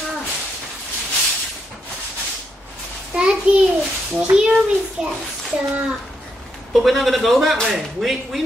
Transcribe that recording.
Daddy, what? Here we get stuck. But we're not going to go that way. We